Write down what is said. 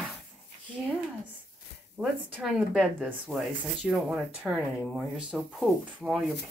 Yes. Let's turn the bed this way since you don't want to turn anymore. You're so pooped from all your